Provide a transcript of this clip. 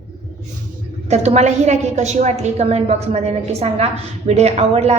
तर तुम्हाला ही राखी कशी वाटली कमेंट बॉक्समध्ये नक्की सांगा. व्हिडिओ आवडला.